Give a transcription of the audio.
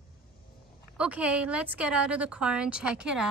Okay, let's get out of the car and check it out.